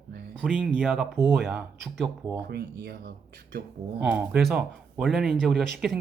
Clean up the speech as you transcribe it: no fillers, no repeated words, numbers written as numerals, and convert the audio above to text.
Bring 이하가 보어야. 주격 보어. Bring 이하가 주격 보어. 그래서 원래는 이제 우리가 쉽게 생각.